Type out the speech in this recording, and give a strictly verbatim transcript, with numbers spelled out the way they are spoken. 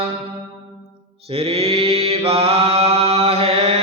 Shri Waheguru.